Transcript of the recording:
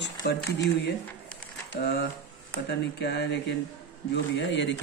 पर्ची दी हुई है, पता नहीं क्या है, लेकिन जो भी है ये देखिए।